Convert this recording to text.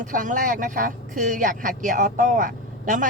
ครั้งแรกนะคะ คืออยากหัดเกียร์ออโต้อะแล้วมา